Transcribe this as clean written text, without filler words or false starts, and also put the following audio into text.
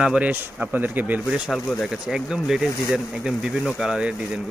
আবার আপনাদেরকে বেলভেটের শালগুলো দেখাচ্ছি, একদম লেটেস্ট ডিজাইন, একদম বিভিন্ন কালারের ডিজাইনগুলো।